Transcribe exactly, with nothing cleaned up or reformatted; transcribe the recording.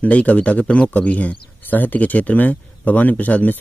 नई कविता के प्रमुख कवि हैं। साहित्य के क्षेत्र में भवानी प्रसाद मिश्र।